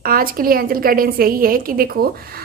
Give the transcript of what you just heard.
आज के लिए एंजल गाइडेंस यही है कि देखो,